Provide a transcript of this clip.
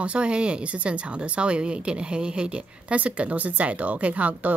稍微黑一点也是正常的，稍微有一点点黑黑点，但是梗都是在的哦，可以看到都有。